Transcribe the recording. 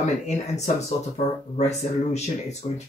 Coming in, and some sort of a resolution is going to